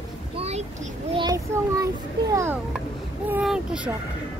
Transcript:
Mikey, where I saw my spell. And shop.